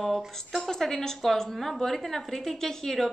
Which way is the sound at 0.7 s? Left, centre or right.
Centre.